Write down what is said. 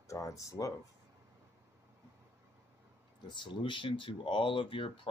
God's love. The solution to all of your